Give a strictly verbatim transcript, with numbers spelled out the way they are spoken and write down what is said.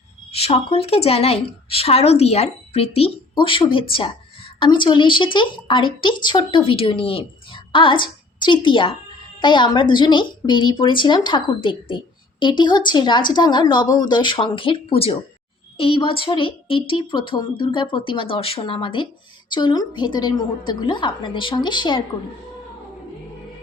সকলকে জানাই শারদীয়ার প্রীতি ও শুভেচ্ছা। আমি চলে এসেছি আরেকটি ছোট্ট ভিডিও নিয়ে। আজ তৃতীয়া, তাই আমরা দুজনেই বেরিয়ে পড়েছিলাম ঠাকুর দেখতে। এটি হচ্ছে রাজডাঙ্গা নব উদয় সংঘের পুজো। এই বছরে এটি প্রথম দুর্গা প্রতিমা দর্শন আমাদের। চলুন ভেতরের মুহূর্তগুলো আপনাদের সঙ্গে শেয়ার করি।